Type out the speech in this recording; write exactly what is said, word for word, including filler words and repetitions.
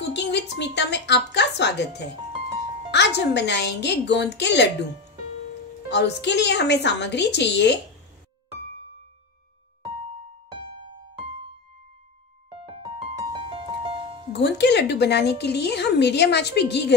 Cooking with Smita में आपका स्वागत है। आज हम बनाएंगे गोंद के लड्डू और उसके लिए हमें सामग्री चाहिए। गोंद के लड्डू बनाने के लिए हम मीडियम आंच पे घी।